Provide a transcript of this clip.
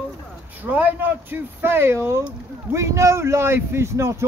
Try not to fail. We know life is not